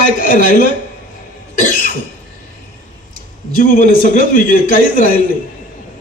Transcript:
काय काय राहिलं? जीवू म्हणे सगळंच वेगळे, काहीच राहिलं नाही.